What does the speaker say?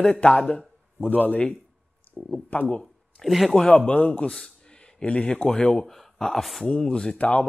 Canetada, mudou a lei, não pagou. Ele recorreu a bancos, ele recorreu a fundos e tal,